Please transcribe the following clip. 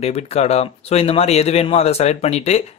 Debit கார்டா, so இந்த மாதிரி எது வேணுமோ அதை செலக்ட் பண்ணிட்டு.